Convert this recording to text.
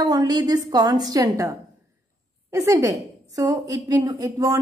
Only this constant term, isn't it? So it won't.